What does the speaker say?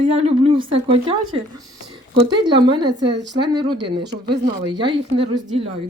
Я люблю все котяче. Коти для мене — це члени родини, щоб ви знали, я їх не розділяю.